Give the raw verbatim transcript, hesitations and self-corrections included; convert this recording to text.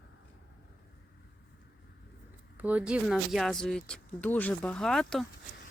Плодів нав'язують дуже багато.